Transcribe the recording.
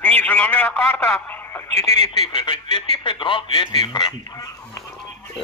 Ниже номера карта 4 цифры, то есть 2 цифры, дробь 2 цифры.